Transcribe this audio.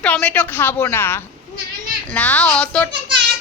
Tomato খাবো না। না, অত।